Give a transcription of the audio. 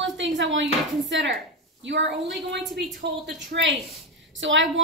Of things I want you to consider. You are only going to be told the trait. So I want